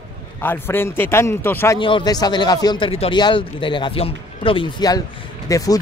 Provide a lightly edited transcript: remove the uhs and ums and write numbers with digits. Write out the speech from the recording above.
Al frente tantos años de esa delegación territorial, delegación provincial de fútbol.